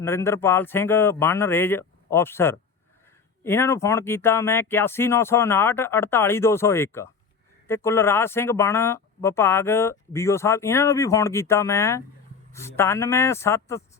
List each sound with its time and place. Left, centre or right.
0.0 s speech: centre